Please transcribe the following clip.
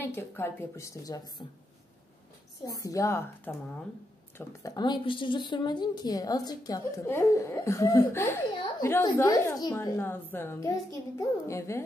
Renk kalp yapıştıracaksın? Siyah. Siyah, tamam. Çok güzel. Ama yapıştırıcı sürmedin ki. Azıcık yaptın. Ya, Biraz daha yapman göz gibi. Lazım. Göz gibi değil mi? Evet.